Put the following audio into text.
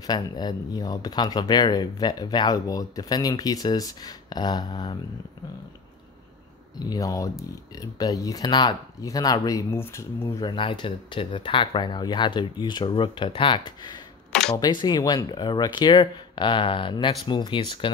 Defend, and you know, becomes a very valuable defending pieces. You know, but you cannot really move your knight to the attack right now. You have to use your rook to attack. So basically, when rook here, next move he's gonna